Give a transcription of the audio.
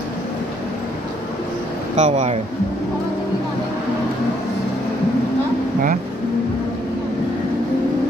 Kawai. Ha?